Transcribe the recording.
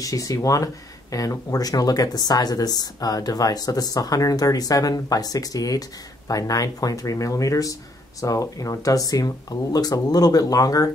HTC One, and we're just going to look at the size of this device. So this is 137 by 68 by 9.3 millimeters. So, you know, it does seem, looks a little bit longer.